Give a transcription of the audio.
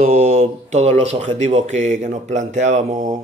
Todos los objetivos que nos planteábamos.